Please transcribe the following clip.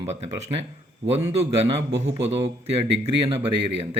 9ನೇ ಪ್ರಶ್ನೆ, ಒಂದು ಘನ ಬಹುಪದೋಕ್ತಿಯ ಡಿಗ್ರಿಯನ್ನು ಬರೆಯಿರಿ ಅಂತ.